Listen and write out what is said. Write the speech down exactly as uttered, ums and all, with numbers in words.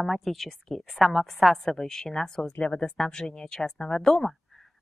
Автоматический самовсасывающий насос для водоснабжения частного дома.